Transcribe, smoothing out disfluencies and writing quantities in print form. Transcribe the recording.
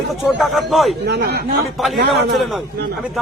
তো চোর ডাকাত নয়, আমি পালিয়ে যাওয়ার ছেলে নয়, আমি।